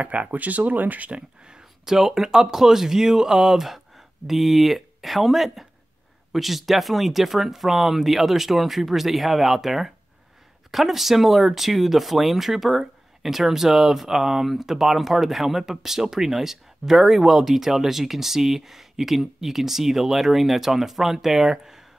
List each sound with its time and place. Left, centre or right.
0.0 s speech: right
1.4 s a sound: right
1.9 s speech: centre